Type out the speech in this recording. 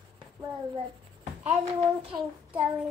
Well, everyone can go.